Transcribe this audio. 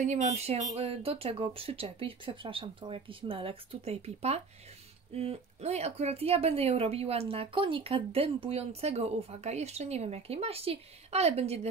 Nie mam się do czego przyczepić, przepraszam, to jakiś meleks, tutaj pipa. No i akurat ja będę ją robiła na konika dębującego, uwaga, jeszcze nie wiem jakiej maści, ale będzie